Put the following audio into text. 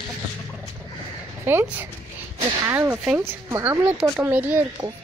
Friends, இங்கே பாருங்க friends, மாம்பழ தோட்டம் மாரியே இருக்கும்.